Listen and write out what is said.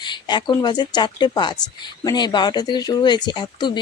এখন বাজে 4:05, মানে 12টা থেকে শুরু হয়েছে। এত।